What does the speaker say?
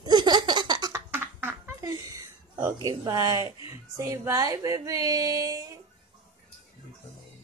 Okay, bye. Say bye, baby.